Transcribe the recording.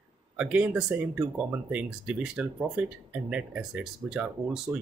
Again, the same two common things, divisional profit and net assets, which are also